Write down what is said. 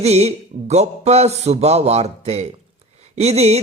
ఇది గొప్ప శుభవార్తే. ఇది.